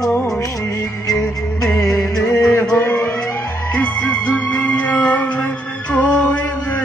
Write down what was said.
खामोशी के मेले हो, इस दुनिया में कोई।